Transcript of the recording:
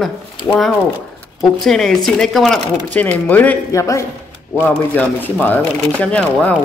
Wow, hộp xe này xịn đấy các bạn ạ, hộp xe này mới đấy, đẹp đấy. Wow, bây giờ mình sẽ mở ra các bạn cùng xem nhá. Wow.